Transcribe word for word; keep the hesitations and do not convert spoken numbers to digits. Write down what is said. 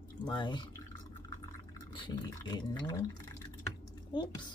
My tea in now. Oops.